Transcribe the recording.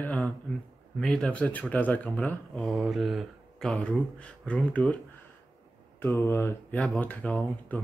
मेरी तरफ से छोटा सा कमरा और का रूम टूर। तो यार बहुत थका हूँ तो।